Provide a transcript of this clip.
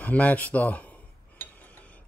Match the